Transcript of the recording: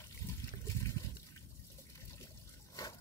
(no speech)